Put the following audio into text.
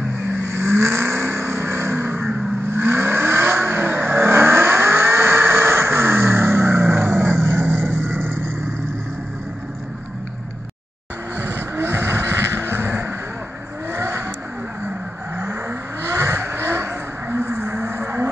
(no speech)